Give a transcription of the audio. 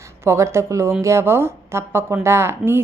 పొగడ్తకు లొంగావో తప్పకుండా నీ.